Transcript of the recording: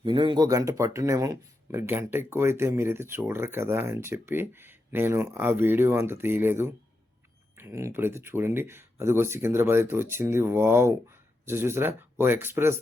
Minimum ఇంకో గంట పట్టునేమో, మరి గంట ఎక్కువైతే మీరైతే చూడరు కదా అని చెప్పి నేను ఆ వీడియో అంత తీయలేదు. ఇప్పుడైతే చూడండి, అదిగో సికింద్రాబాద్ అయితే వచ్చింది. వావ్, చూసారా, ఓ ఎక్స్ప్రెస్.